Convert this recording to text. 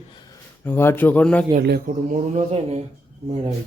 વાટચો કરી નાખીએ એટલે ખોટું મોડું ન થાય ને મેળ આવી.